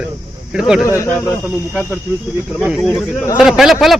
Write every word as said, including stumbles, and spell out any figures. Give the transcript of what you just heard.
ಹಿಡ್ಕೊಳ್ರಿ. ಸಾಹೇಬ್ರ, ತಮ್ಮ ಮುಖಾಂತರ ತಿಳಿಸ್ತೀವಿ, ಕ್ರಮ ತಗೋಬೇಕಿತ್ತು. ಸರ್, ಪೈಲ ಪೈಲ.